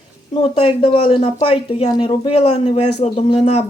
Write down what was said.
Ну, так як давали на пай, то я не робила, не везла до млина.